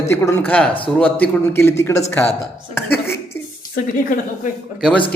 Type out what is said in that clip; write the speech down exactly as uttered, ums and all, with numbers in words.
तिकडून खा, सुरुवात तिकडून केली, तिकडच खा आता. सगळीकडे नको. का बस.